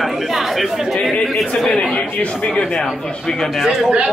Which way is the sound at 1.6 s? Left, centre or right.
Centre.